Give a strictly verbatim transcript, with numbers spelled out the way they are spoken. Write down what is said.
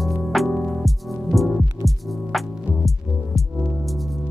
(no speech)